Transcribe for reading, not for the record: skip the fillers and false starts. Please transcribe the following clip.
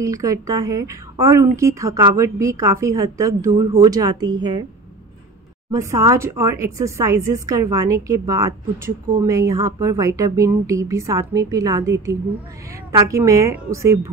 Feel करता है और उनकी थकावट भी काफ़ी हद तक दूर हो जाती है। मसाज और एक्सरसाइजेस करवाने के बाद पुच्चू को मैं यहाँ पर विटामिन डी भी साथ में पिला देती हूँ ताकि मैं उसे।